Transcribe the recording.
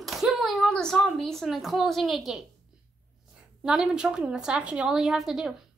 Killing all the zombies and then closing a gate. Not even joking, that's actually all you have to do.